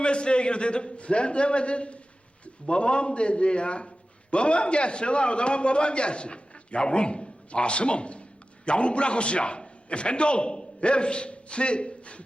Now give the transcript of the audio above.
Mesleğe gir dedim. Sen demedin. Babam dedi ya. Babam gelsin lan o zaman, babam gelsin. Yavrum, Asım'ım. Yavrum bırak o silahı. Efendi ol. Hepsi.